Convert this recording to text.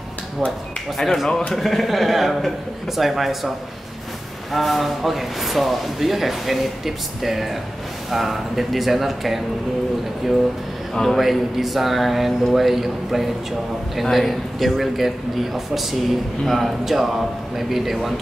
What? What's next? I don't Know. So am I. So, okay. So, do you have any tips that designer can do, like you, the way you design, the way you apply a job, and then they will get the overseas job. Maybe they want.